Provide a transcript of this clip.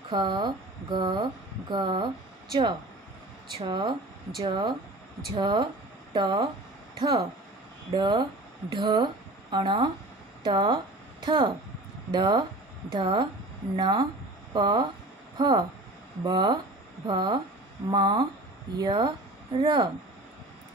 ખ, ગ, ઘ, ચ, છ, જ, ઝ, ટ, ઠ, ડ, ઢ, ણ, ત, થ, દ, ધ, ન, પ, ફ, બ, ભ, મ, ય, ર.